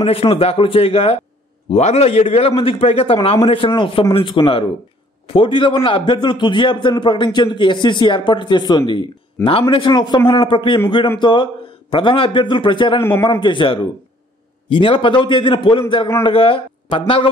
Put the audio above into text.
నామినేషన్లు దాఖలు చేయగా వారిలో 7,000 మందికి పైగా తమ నామినేషన్లను ఉపసంహరించుకున్నారు. పోటీలో ఉన్న అభ్యర్థులు తుది జాబితాను ప్రకటించేందుకు ఎస్ఈసీ ఏర్పాట్లు చేస్తోంది. నామినేషన్ల ఉపసంహరణ ప్రక్రియ ముగియడంతో ప్రధాన అభ్యర్థులు ప్రచారాన్ని ముమ్మరం చేశారు. ఈ నెల 10వ తేదీన పోలింగ్ జరగనుండగా 14వ